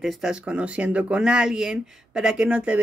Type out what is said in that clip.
Te estás conociendo con alguien, para que no te